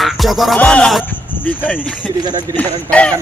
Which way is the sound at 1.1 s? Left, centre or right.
Left.